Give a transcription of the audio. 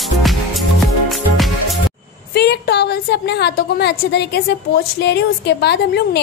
फिर एक टॉवल से अपने हाथों को मैं अच्छे तरीके से पोंछ ले रही हूँ। उसके बाद हम लोग।